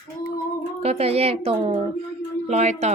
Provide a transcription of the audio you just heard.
ก็จะแยกตรง รอยต่อ